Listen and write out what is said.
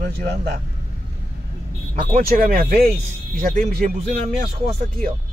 De lá andar. Mas quando chega a minha vez, e já tem gente buzinando nas minhas costas aqui, ó.